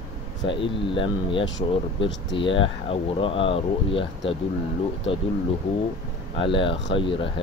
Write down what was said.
فإن لم يشعر بارتياح أو رأى رؤية تدله على خير.